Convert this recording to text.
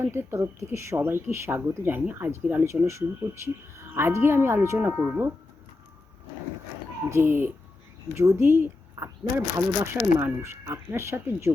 তরফ থেকে সবাইকে স্বাগত জানিয়ে আজকের আলোচনা শুরু করছি। আজকে আমি আলোচনা করব যে যদি আপনার ভালোবাসার মানুষ আপনার সাথে।